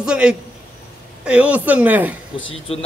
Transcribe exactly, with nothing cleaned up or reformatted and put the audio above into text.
耍会会好耍呢。有时阵。